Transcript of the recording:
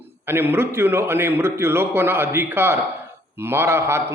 અને મૃત્યુનો અને મૃત્યુ લોકોના અધિકાર મારા હાથમાં.